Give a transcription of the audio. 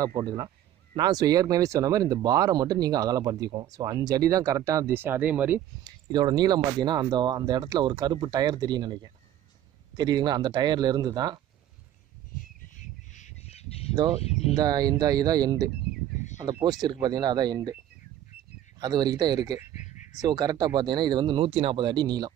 போட்டுக்கலாம். நான் ஸோ ஏற்கனவே சொன்ன மாதிரி இந்த பாரை மட்டும் நீங்கள் அகலப்படுத்திக்கோங்க. ஸோ 5 அடி தான் கரெக்டான திசை. அதே மாதிரி இதோட நீளம் பார்த்தீங்கன்னா அந்த இடத்துல ஒரு கருப்பு டயர் தெரியும் நினைக்கிறேன், தெரியுதுங்களா? அந்த டயர்லேருந்து தான் இதோ இந்த இதான் எண்டு. அந்த போஸ்ட் இருக்குது பார்த்தீங்களா, அதான் எண்டு, அது வரைக்கும் தான் இருக்குது. ஸோ கரெக்டாக பார்த்தீங்கன்னா இது வந்து 140 அடி நீளம்.